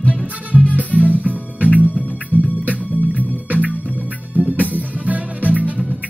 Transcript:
(no speech)